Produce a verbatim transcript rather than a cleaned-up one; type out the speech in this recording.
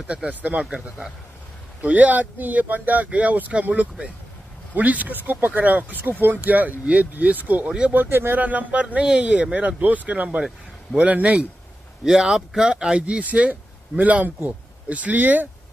था, इस्तेमाल करता था। तो ये आदमी, ये बंदा गया उसका मुल्क में, पुलिस किसको पकड़ा, किसको फोन किया, ये ये इसको, और ये बोलते मेरा नंबर नहीं है, ये मेरा दोस्त का नंबर है। बोला नहीं, ये आपका आईडी से मिला हमको, इसलिए।